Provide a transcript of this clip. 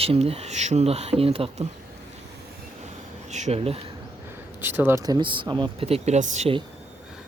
Şimdi şunu da yeni taktım. Şöyle. Çıtalar temiz ama petek biraz şey.